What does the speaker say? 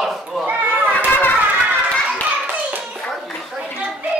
Isso aí, isso aí.